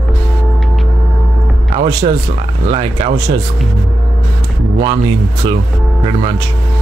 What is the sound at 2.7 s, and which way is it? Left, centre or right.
Speech, right.